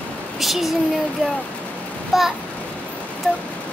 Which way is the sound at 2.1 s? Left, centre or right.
Centre.